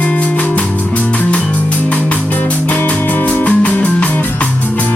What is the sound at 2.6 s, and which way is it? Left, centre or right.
Music, left.